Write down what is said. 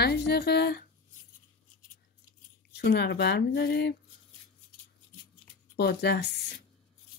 5 دقیقه چونه رو برمی‌داریم با دست.